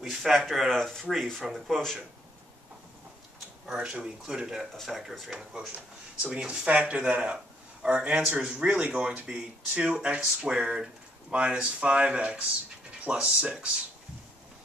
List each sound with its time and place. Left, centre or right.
0.0 s speech: centre
3.6 s speech: centre
5.3 s speech: centre